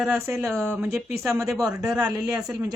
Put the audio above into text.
असेल, म्हणजे पिसामध्ये बॉर्डर आलेली असेल, म्हणजे.